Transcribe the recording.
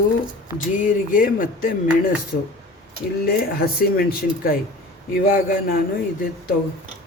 ಜೀರಿಗೆ ಮತ್ತು ಮೆಣಸು, ಇಲ್ಲೇ ಹಸಿಮೆಣಸಿನ್ಕಾಯಿ. ಇವಾಗ ನಾನು ಇದು.